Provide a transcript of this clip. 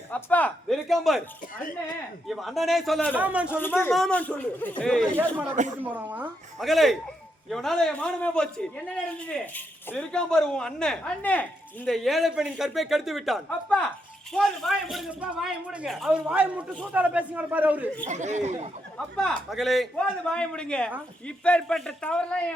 அப்பா. இருக்கான் பார். அண்ணே. இவன் அண்ணனே சொல்லாத. மாமான்னு சொல்லுமா, மாமான்னு சொல்லு. ஏய். ஏர் மாடா கூட்டி போறான். மகளே, இவனால என் மானமே போச்சு. என்ன நடந்தது? இருக்கான் பாரு உன் அண்ணன். அண்ணே. இந்த ஏழை பெண்ணின் கற்பை கெடுத்து விட்டான். அப்பா போதும், வாயை மூடுங்கப்பா, வாயை மூடுங்க. அவர் வாய் முட்டு சூத்தால பேசுங்க பாரு அவரு. அப்பா. மகளே. போதும், வாயை மூடுங்க. இப்பேற்பட்ட தவறுலாம்.